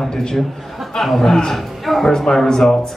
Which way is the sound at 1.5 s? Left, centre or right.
Centre.